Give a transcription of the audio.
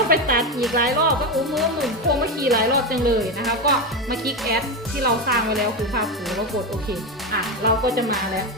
ไปตัดอีกหลายรอบก็โอ้โหหนุ่มโคมาคีหลายรอบจังเลยนะคะ ก็มาคลิก add ที่เราสร้างไว้แล้วคือภาพครูแล้วก็กดโอเค อ่ะ เราก็จะมาแล้ว